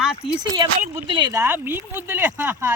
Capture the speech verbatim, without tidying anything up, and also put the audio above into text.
తీసి ఎవరికి బుద్ధి లేదా? మీకు బుద్ధి లేదా?